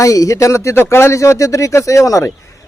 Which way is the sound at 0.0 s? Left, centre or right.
Left.